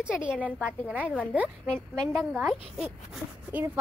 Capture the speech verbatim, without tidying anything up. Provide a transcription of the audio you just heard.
செடி என்னன்னு பார்த்தீங்கன்னா இது வந்து வெ- வெண்டங்காய். இ- இது.